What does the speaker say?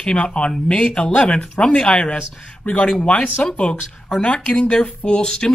came out on May 11th from the IRS regarding why some folks are not getting their full stimulus.